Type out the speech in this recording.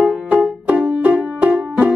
(no speech)